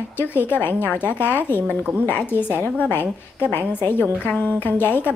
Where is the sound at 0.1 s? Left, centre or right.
Left.